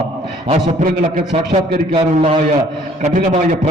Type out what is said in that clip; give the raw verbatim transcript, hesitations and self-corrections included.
ആ സ്വപ്നങ്ങളൊക്കെ സാക്ഷാത്കരിക്കാനുള്ള കഠിനമായ.